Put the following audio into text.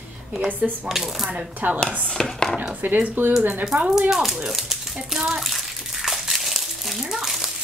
I guess this one will kind of tell us, you know, if it is blue, then they're probably all blue. If not, then they're not.